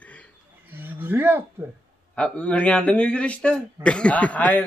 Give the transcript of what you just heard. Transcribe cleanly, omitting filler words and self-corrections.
Yuguryapti. Ha, o'rgandimi yugurishni? Ha, xayr.